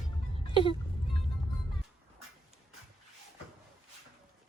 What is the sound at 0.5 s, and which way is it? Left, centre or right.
Speech, centre.